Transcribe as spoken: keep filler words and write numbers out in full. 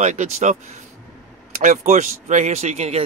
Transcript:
That good stuff. And of course, right here, so you can get.